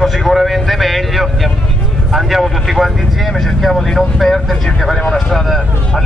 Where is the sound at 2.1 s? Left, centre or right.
Centre.